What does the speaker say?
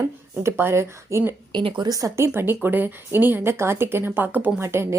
இங்கே பாரு, எனக்கு ஒரு சத்தியம் பண்ணி கொடு, இனி அந்த கார்த்திக்கை நான் பார்க்க போக மாட்டேன்னு.